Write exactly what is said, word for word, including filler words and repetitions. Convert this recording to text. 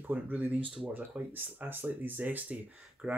Component really leans towards a quite a slightly zesty.